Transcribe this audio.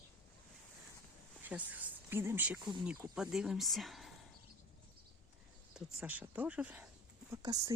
Зараз підемо ще клубнику подивимося. Тут Саша теж покосив.